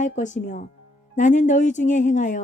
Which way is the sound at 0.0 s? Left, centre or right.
Left.